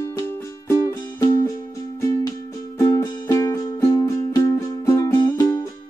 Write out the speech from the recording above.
(no speech)